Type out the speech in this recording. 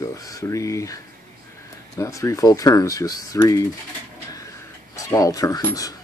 Go three, not three full turns, just three small turns.